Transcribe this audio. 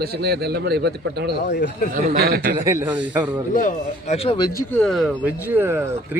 ನಶಿಕ್ನಾಗ ಅದೆಲ್ಲ ಮಾಡಿ ಇವತ್ತು ಪಟ್ಟ ಹೊಡೆದು. ಇಲ್ಲ, ஆக்சுவலாக வெஜ்ஜுக்கு வெஜ்ஜு 3.